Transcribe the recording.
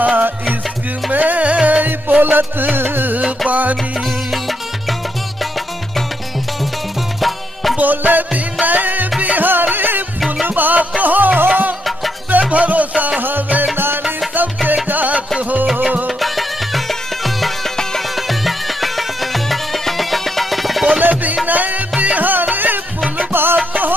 इश्क में बोलत बानी। बोले विनय बिहारी फूल बात हो, बेभरोसा हवे नारी सबके जात हो। बोले विनय बिहारी फूल बात हो।